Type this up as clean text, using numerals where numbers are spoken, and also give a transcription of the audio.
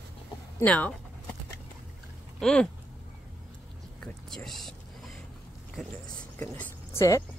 No. Goodness. Goodness. Goodness. Sit.